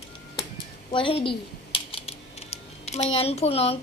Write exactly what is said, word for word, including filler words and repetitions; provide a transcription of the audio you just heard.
ไว้ให้ดี ไม่งั้นพวกน้อง